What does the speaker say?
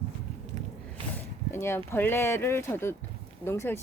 왜냐면 벌레를 저도 농사를.